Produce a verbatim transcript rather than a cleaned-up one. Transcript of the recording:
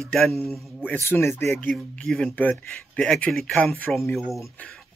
Done as soon as they are give, given birth. They actually come from your.